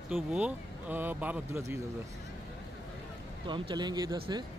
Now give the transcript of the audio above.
तो वो बाब अब्दुल अजीज़ है उधर। तो हम चलेंगे इधर से।